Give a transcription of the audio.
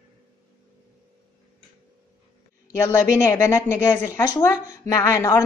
يلا بينا يا بنات نجهز الحشوة. معانا قرن.